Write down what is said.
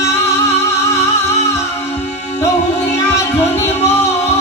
તો હું આ જૂની.